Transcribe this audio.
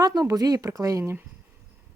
Бо вії приклеєні.